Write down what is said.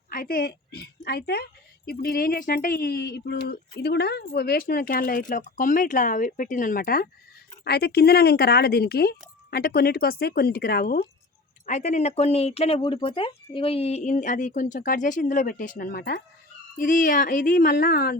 అయితే అయితే ఇప్పుడు నేను ఏం చేసిన అంటే ఇప్పుడు ఇది కూడా వేస్ట్ నూనె క్యాన్లో ఇట్లా ఒక కొమ్మ ఇట్లా పెట్టిందనమాట. అయితే కింద ఇంకా రాలేదు దీనికి, అంటే కొన్నిటికి వస్తాయి కొన్నిటికి రావు. అయితే నిన్న కొన్ని ఇట్లనే ఊడిపోతే ఇగో అది కొంచెం కట్ చేసి ఇందులో పెట్టేసిన అనమాట. ఇది మళ్ళా.